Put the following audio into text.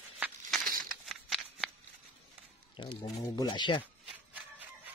Yan, bumubula siya.